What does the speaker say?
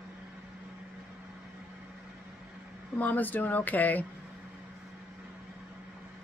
Mama's doing okay.